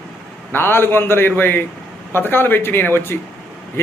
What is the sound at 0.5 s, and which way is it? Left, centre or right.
A man's voice, left.